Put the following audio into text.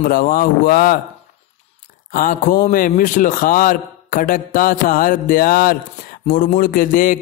रवां हुआ। आँखों में मिसल खार खटकता था हर दयार, मुड़ मुड़ के देख।